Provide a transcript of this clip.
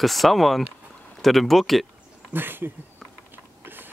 Because someone didn't book it.